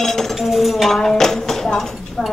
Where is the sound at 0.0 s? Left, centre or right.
Centre.